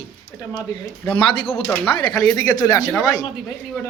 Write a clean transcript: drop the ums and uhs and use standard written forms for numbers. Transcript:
এটা মাদি ভাই। এটা মাদি কবুতর না? এটা খালি এদিকে চলে আসে না ভাই? মাদি ভাই, নিউ।